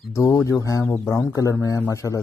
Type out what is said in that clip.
दो जो हैं वो ब्राउन कलर में है माशाल्लाह।